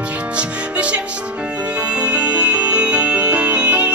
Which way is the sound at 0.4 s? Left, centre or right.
Centre.